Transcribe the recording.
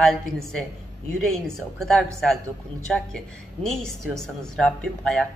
Kalbinize, yüreğinize o kadar güzel dokunacak ki ne istiyorsanız Rabbim ayak.